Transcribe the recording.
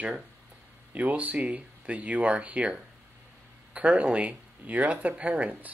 You will see that you are here. Currently, you're at the parents.